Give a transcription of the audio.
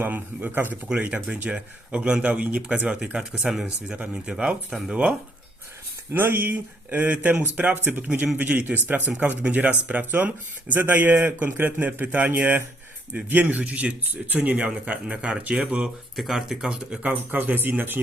Każdy po kolei tak będzie oglądał i nie pokazywał tej karty, tylko sam ją sobie zapamiętywał, co tam było. No i temu sprawcy, bo tu będziemy wiedzieli, kto jest sprawcą, każdy będzie raz sprawcą, zadaje konkretne pytanie. Wiem już oczywiście, co nie miał na karcie, bo te karty, każda jest inna, to się nie